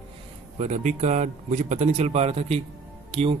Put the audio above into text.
पर अभी का मुझे पता नहीं चल पा रहा था कि क्यों।